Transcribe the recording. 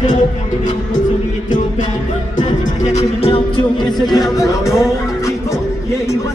목소리에 또 하지만 가끔은 어둠에서 People, yeah, you.